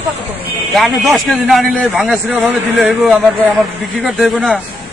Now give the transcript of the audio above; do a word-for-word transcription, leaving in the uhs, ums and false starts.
আপনি দশ কেজি না নিলে ভাঙাচুরা ভাবে দিলে হইব, আমার আমার বিক্রি করতে হইব না।